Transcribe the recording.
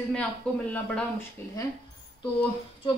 में आपको मिलना बड़ा मुश्किल है। तो